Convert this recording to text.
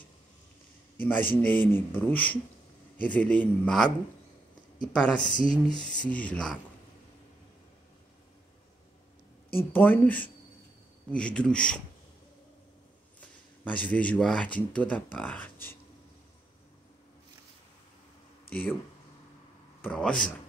Imaginei-me bruxo, revelei-me mago e para cisnes fiz lago. Impõe-nos o esdrúxulo, mas vejo arte em toda parte. Eu? Prosa?